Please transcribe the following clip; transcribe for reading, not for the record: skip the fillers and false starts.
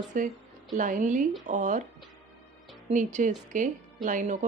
से लाइन ली और नीचे इसके लाइनों को।